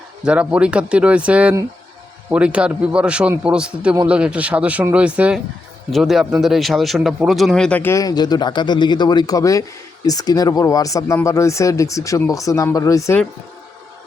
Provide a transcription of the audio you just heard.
যারা পরীক্ষার্থী রয়েছেন, পরীক্ষার প্রিপারেশন প্রস্তুতিমূলক একটা সাজেশন রয়েছে। যদি আপনাদের এই সাজেশনটা প্রয়োজন হয়ে থাকে, যেহেতু ঢাকাতে লিখিত পরীক্ষা হবে, স্ক্রিনের উপর হোয়াটসঅ্যাপ নাম্বার রয়েছে, ডিসক্রিপশন বক্সে নাম্বার রয়েছে।